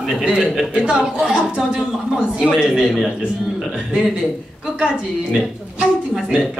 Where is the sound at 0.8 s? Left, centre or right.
Centre.